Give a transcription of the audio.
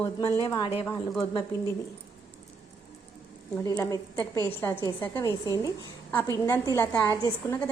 గోధుమలనే వాడేవాళ్ళు, గోధుమ పిండిని. ఇలా మెత్తటి పేస్ట్లా చేశాక వేసేయండి. ఆ పిండి అంతా ఇలా తయారు చేసుకున్నాక.